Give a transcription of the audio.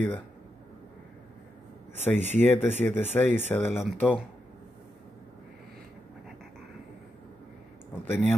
6-7, 7-6, se adelantó. No tenía.